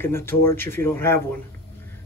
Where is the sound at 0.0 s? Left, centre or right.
Centre.